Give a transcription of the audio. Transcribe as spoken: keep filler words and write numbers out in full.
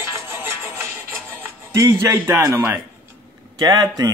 D J Dynamite. God damn.